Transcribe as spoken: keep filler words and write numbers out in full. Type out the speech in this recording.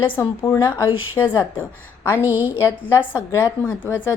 संपूर्ण आयुष्य जातं. आणि यातला सगळ्यात महत्त्वाचा.